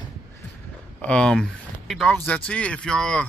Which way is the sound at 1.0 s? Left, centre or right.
Centre.